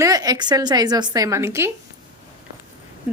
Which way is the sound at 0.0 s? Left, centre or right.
Centre.